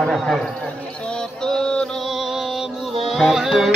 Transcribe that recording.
Satnam Waheguru.